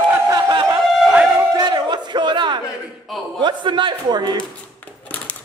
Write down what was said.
I don't get it. What's going on? What's the knife for, Heath?